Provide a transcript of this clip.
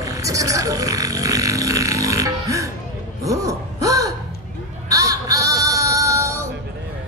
Oh. Uh-oh.